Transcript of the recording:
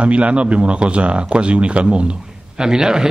A Milano abbiamo una cosa quasi unica al mondo. A Milano.